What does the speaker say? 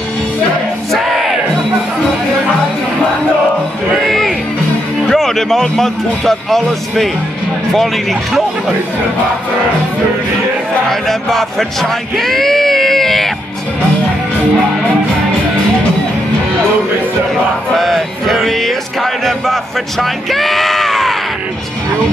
C! Ja, dem alten Mann tut das alles weh. Vor allem die Knochen. Einen Waffenschein gibt! Für die es keinen Waffenschein gibt!